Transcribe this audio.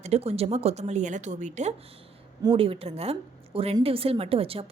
கொஞ்சமாக கொத்தமல்லி இலை தூவிட்டு மூடி விட்டுருங்க. ஒரு 2 விசில் மட்டும் வச்சா.